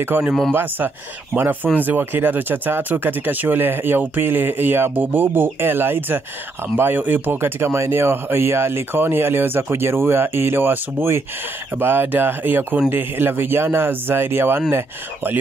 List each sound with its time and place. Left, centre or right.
0.1 s speech: right